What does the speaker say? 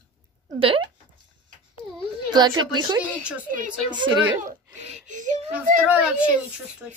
Да? Плакать не хочешь? Не чувствуется. Серьезно? Ну, второй вообще не чувствуется.